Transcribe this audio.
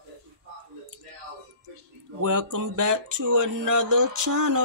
Welcome back to another channel.